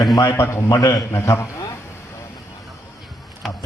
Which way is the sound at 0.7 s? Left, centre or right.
Left.